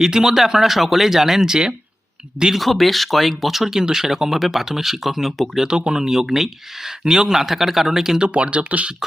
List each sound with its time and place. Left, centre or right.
0.0 s a man's voice: centre
2.6 s speech: centre
5.6 s speech: right
7.0 s a man's voice: right
7.3 s speech: centre
8.3 s speech: right